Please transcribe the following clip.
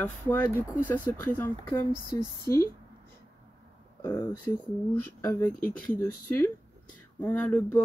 La fois, du coup, ça se présente comme ceci. C'est rouge avec écrit dessus. On a le bord.